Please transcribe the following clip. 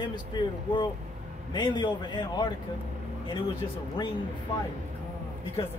Hemisphere of the world, mainly over Antarctica, and it was just a ring of fire because the